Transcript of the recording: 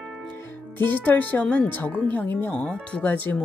디지털 시험은 적응형이며 두 가지.